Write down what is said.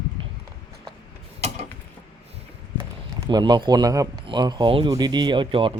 เหมือนบางคนนะครับของอยู่ดีๆ เอาจอด